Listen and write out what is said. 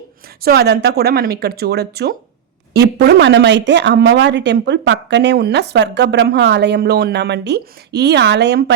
So అదంతా కూడా మనం ఇక్కడ చూడొచ్చు. ఇప్పుడు మనమైతే అమ్మవారి టెంపుల్ పక్కనే ఉన్న స్వర్గ బ్రహ్మ ఆలయంలో ఉన్నామండి. ఈ ఆలయం.